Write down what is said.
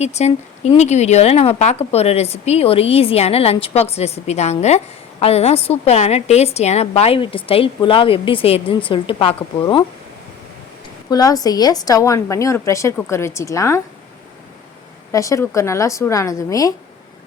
Kitchen. இன்றைக்கி வீடியோவில் நம்ம பார்க்க போகிற ரெசிபி ஒரு ஈஸியான lunch box recipe தாங்க. அதுதான் சூப்பரான டேஸ்டியான பாய் வீட்டு ஸ்டைல் புலாவ் எப்படி செய்யறதுன்னு சொல்லிட்டு பார்க்க போகிறோம். புலாவ் செய்ய ஸ்டவ் ஆன் பண்ணி ஒரு ப்ரெஷர் குக்கர் வச்சுக்கலாம். ப்ரெஷர் குக்கர் நல்லா சூடானதுமே